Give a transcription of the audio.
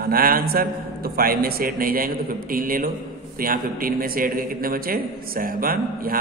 है आंसर, तो 5 में से 8 नहीं जाएंगे तो 15 ले लो, तो यहाँ 15 में से 8 के कितने बचे 7, यहाँ।